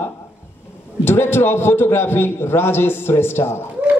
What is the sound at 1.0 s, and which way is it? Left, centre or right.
A man's voice, left.